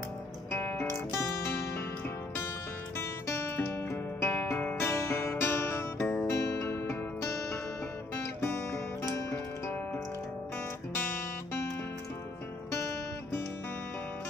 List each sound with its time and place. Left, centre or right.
0.5 s music: left
3.0 s music: left
12.7 s guitar: left